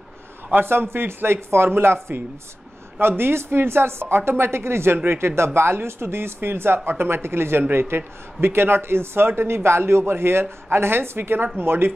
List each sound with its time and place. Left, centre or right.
0.6 s speech: right
3.0 s speech: right